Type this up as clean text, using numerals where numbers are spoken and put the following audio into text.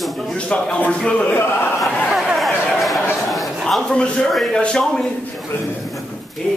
Something. You stuck Elmer's glue in it. I'm from Missouri, you gotta show me. He